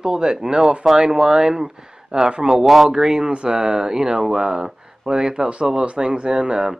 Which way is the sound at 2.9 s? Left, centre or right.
Centre.